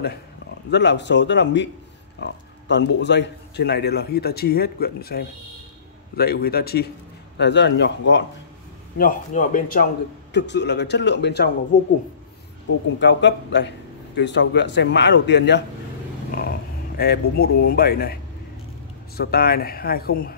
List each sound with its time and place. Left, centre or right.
0.7 s a man's voice: left
12.7 s a man's voice: left